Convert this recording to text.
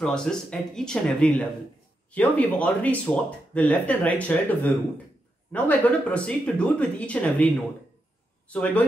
Process at each and every level. Here we've already swapped the left and right child of the root. Now we're going to proceed to do it with each and every node. So we're going